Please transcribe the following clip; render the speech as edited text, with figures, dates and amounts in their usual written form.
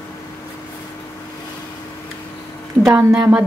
Данная модель.